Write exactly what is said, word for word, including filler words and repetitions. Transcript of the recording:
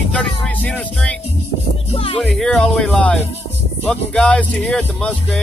thirty-three Cedar Street. Doing it here all the way live. Welcome, guys, to here at the Musgrave.